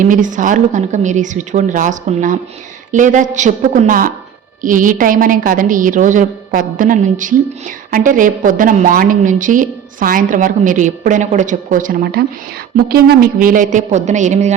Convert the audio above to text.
8 సార్లు కనుక మీరు ఈ స్విచ్ బోర్డ్ని రాసుకున్నా లేదా చెప్పుకున్నా, ఈ టైం అనే కాదండి, ఈ రోజు పొద్దున నుంచి అంటే రేపు పొద్దున మార్నింగ్ నుంచి సాయంత్రం వరకు మీరు ఎప్పుడైనా కూడా చెప్పుకోవచ్చు అనమాట. ముఖ్యంగా మీకు వీలైతే పొద్దున 8